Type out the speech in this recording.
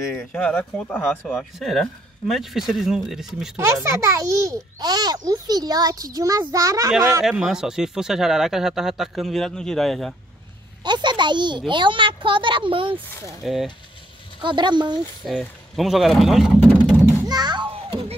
Jararaca com outra raça, eu acho. Será? Mas é difícil eles se misturarem. Essa daí é um filhote de uma jararaca. E ela é mansa, ó. Se fosse a jararaca, ela já tava atacando virado no Jiraiya já. Essa daí Entendeu? É uma cobra mansa. É. Cobra mansa. É. Vamos jogar ela bem longe? Não!